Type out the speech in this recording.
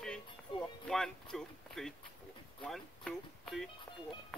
3, 4, 1, 2, 3, 4. 1, 2, 3, 4.